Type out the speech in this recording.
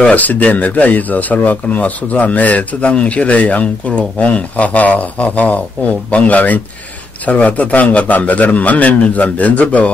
Siddhe mebra yiza sarva karma suza me tadang shire yang kuru hong ha ha ha ha ho bangavin sarva tatanga tam bedar mamme minzam benziba.